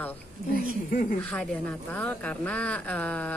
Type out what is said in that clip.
Hadiah Natal karena.